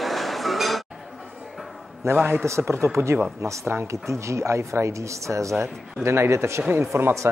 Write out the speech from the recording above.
Neváhejte se proto podívat na stránky tgifridays.cz, kde najdete všechny informace.